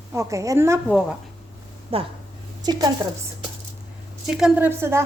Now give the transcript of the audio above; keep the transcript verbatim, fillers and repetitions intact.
Okay, എന്നാൽ പോകാം. ഇതാ ചിക്കൻ ത്രിപ്സ്, ചിക്കൻ ത്രിപ്സ് ഇതാ.